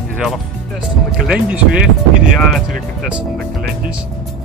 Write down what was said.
Jezelf. Test van de Kalenjis weer. Ieder jaar natuurlijk de test van de Kalenjis.